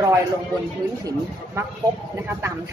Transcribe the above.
รอยลงบนพื้นหินมักพบนะคะตาม